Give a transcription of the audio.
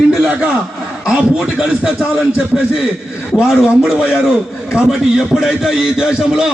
తిండి లేక ఆ పూట గడిస్తే చాలని చెప్పేసి వారు అమ్ముడు పోయారు. కాబట్టి ఎప్పుడైతే ఈ దేశంలో